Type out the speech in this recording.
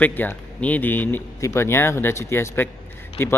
Ya. Ini tipenya Honda City Hatchback tipe.